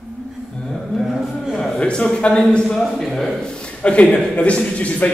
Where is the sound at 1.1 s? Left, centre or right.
Centre.